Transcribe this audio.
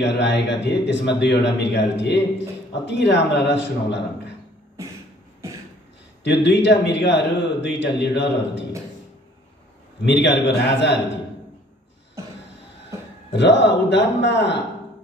मृगहरू आएका थिए। त्यसमा दुईवटा मृगहरू थिए, अति राम्रा र सुनौला रङका। त्यो दुईटा मृगहरू दुईटा लिडरहरू थिए, मृगहरूको राजाहरू थिए। र उद्यानमा।